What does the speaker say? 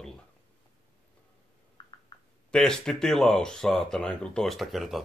Testitilaus, saatana, en kyllä toista kertaa.